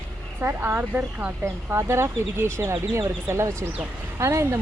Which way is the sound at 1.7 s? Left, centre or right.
Right.